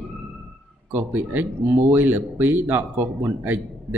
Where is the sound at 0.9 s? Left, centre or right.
Right.